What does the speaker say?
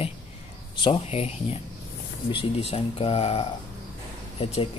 sohehnya, bisa disangka ecek.